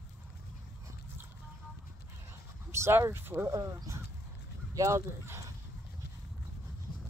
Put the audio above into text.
I'm sorry for y'all.